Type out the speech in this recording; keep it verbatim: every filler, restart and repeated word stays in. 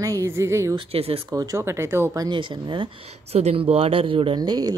ఈజీగా యూస్ చేసేసుకోవచ్చు. ఒకటైతే ఓపెన్ చేశాను కదా, సో దీని బార్డర్ చూడండి.